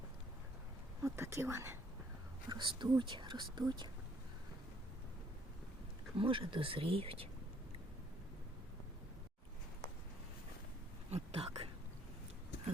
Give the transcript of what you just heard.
От такі вони ростуть, ростуть. Може, дозріють. От так.